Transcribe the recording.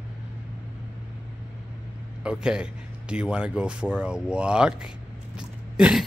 Okay, do you want to go for a walk?